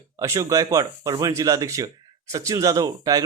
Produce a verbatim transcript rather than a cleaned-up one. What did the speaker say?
अशोक गायकवाड, परभणी जिल्हाध्यक्ष, सचिन जाधव, टायगर.